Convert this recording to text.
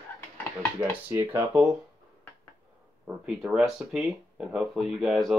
Let you guys see a couple. Repeat the recipe, and hopefully you guys